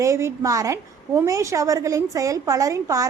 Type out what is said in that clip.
David Maran, Umesh அவர்களின் செயல் பலரின்.